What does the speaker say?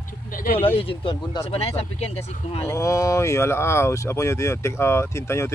Coba izin, Tuan, bundar. Sebenarnya sampai kian kasih kemari. Oh, iyalah, aus. Aponyo tu, tintanya tu.